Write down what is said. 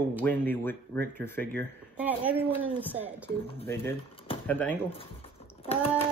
Wendi Richter figure. They had everyone in the set, too. They did? Had the angle?